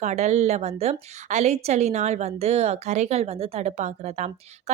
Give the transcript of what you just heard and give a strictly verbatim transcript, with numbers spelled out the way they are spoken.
கடலில் வந்து அலைச்சலினால் வந்து கரைகள் வந்து தடுப்பாகிறதாம்.